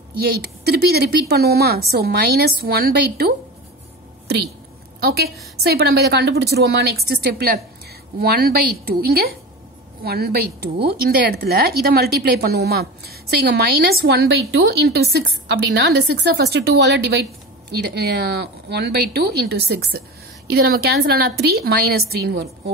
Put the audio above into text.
8. திருப்பி இதை ரிப்பீட் பண்ணுவோமா? So minus 1 by 2 3. Okay, so இப்போ நம்ம இதை கண்டுபிடிச்சிருவோமா? நெக்ஸ்ட் ஸ்டெப்ல 1 by 2, இங்க 1 by 2, இந்த இடத்துல இதை மல்டிப்ளை பண்ணுவோமா? ஸோ இங்க minus 1 by 2 into 6 அப்படின்னா அந்த 6 ஃபர்ஸ்ட் 2 ஆல டிவைட், இது 1 by 2 into 6, இதை நம்ம கேன்சல் ஆனா 3 மைனஸ் 3ன்னு வரும்.